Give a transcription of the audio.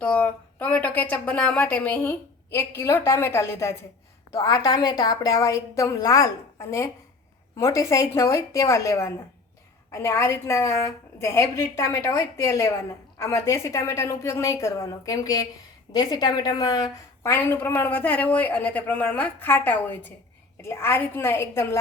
તો tomato ketchup બનાવવા માટે મેં અહીં 1 કિલો ટામેટાં લીધા છે. તો આ ટામેટાં આપણે આવા એકદમ લાલ અને મોટી સાઈઝના હોય તેવા લેવાના અને આ રીતના જે હાઇબ્રિડ ટામેટાં હોય તે લેવાના. આમાં દેશી ટામેટાનો ઉપયોગ નહીં કરવાનો, કેમ કે દેશી ટામેટામાં પાણીનું પ્રમાણ વધારે હોય અને તે પ્રમાણમાં ખાટા હોય છે. એટલે આ રીતના એકદમ.